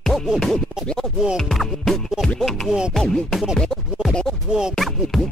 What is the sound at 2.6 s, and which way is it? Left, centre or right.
Music, right.